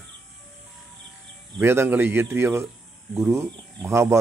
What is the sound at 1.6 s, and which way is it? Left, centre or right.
Speech, right.